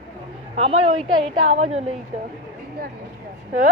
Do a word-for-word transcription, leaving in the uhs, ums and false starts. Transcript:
আমার ওইটা, এটা আওয়াজ হলো এইটা।